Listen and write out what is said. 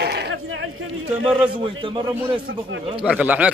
ثمن زوين، ثمن مناسب أخويا. تبارك الله. حنا.